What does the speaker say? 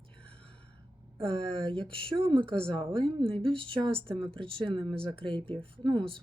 Якщо ми казали, найбільш частими причинами закрепів, ну,